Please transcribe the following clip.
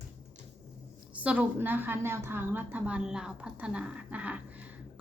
สรุปนะคะแนวทางรัฐบาลลาวพัฒนานะคะ